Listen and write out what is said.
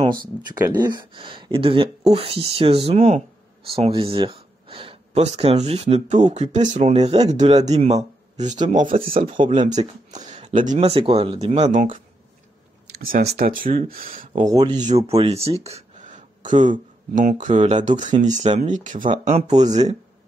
Du calife et devient officieusement son vizir, poste qu'un juif ne peut occuper selon les règles de la dhimma. Justement, en fait, c'est ça le problème, c'est que la dhimma, c'est quoi? La dhimma, donc, c'est un statut religio-politique que donc la doctrine islamique va imposer.